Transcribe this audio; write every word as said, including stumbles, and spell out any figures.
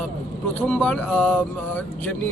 প্রথমবার আহ, যেমনি।